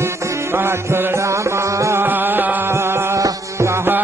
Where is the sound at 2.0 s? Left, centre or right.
Right.